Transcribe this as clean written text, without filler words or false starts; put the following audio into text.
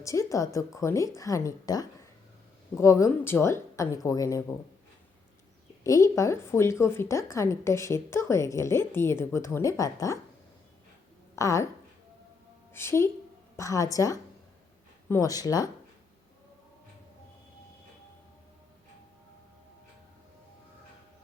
ততক্ষণে খানিকটা গরম জল আমি করে নেব। এইবার ফুলকপিটা খানিকটা সেদ্ধ হয়ে গেলে দিয়ে দেবো ধনে পাতা আর সেই ভাজা মশলা।